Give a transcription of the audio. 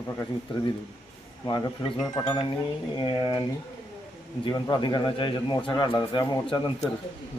प्रकारची उत्तरं दिली होती. मागं फिरोजभाई पठाणांनी यांनी जीवन प्राधिकरणाच्या ह्याच्यात मोर्चा काढला. त्या मोर्चानंतर.